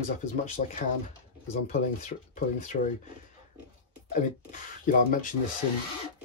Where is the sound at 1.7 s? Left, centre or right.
Left.